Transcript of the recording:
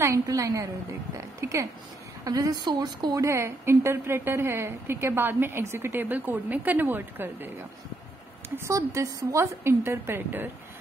Line to line error देखता है, ठीक है। अब जैसे सोर्स कोड है, इंटरप्रेटर है, ठीक है, बाद में एग्जीक्यूटेबल कोड में कन्वर्ट कर देगा। So this was interpreter.